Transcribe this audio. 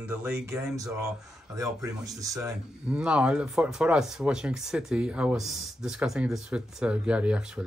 The league games, or are they all pretty much the same? No, for us watching City, I was discussing this with Gary actually.